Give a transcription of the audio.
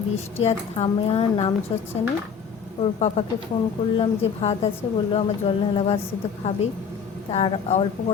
বৃষ্টি আর থামার নাম চচ্ছে না। ওর পাপাকে ফোন করলাম যে ভাত আছে, বললো আমার জল ঢালা ভাত সে তো খাবেই। তার অল্প।